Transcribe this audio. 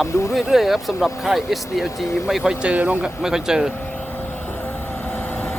ดูเรื่อยๆครับสำหรับค่าย SDLG ไม่ค่อยเจอน้องครับไม่ค่อยเจอ